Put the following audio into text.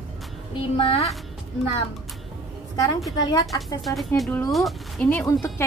5, 6. Sekarang kita lihat aksesorisnya dulu. Ini untuk